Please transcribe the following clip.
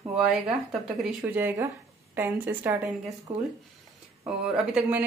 वो आएगा तब तक रिशु जाएगा। 10 से स्टार्ट है इनके स्कूल। और अभी तक मैंने